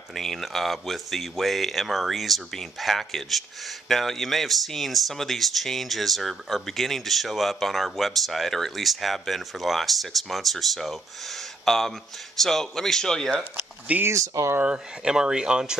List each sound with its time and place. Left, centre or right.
0.1 s speech: centre
13.4 s speech: right
14.0 s speech: right
15.0 s speech: centre